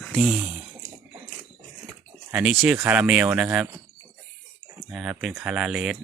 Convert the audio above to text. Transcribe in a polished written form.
นี่ อันนี้ชื่อคาราเมลนะครับ เป็นคาราเลส